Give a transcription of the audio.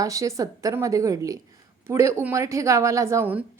1670मध्ये घडली. पुढे उमरठे गावाला जाऊन.